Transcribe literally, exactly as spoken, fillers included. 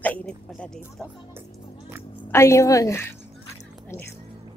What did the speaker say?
Kainit pala dito. Ayun. Ano?